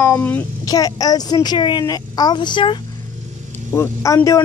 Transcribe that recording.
Centurion officer. I'm doing.